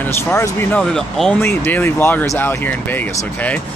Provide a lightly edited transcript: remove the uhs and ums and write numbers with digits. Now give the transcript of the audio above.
And as far as we know, they're the only daily vloggers out here in Vegas, okay?